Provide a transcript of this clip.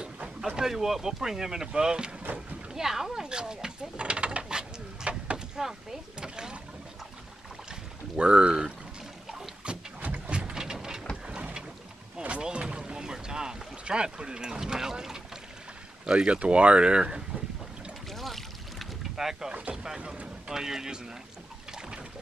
I'll tell you what, we'll bring him in a boat. Yeah, I want to get like a picture or something. Put it on Facebook though. Word. I'm gonna roll over one more time. I'm trying to put it in his mouth. Oh, you got the wire there. Come on. Back up, just back up. Oh, you're using that.